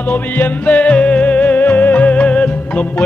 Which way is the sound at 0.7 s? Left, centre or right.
Left.